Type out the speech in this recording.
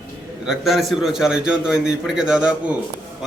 రక్తదాన శిబిరం చాలా విజయవంతమైంది. ఇప్పటికే దాదాపు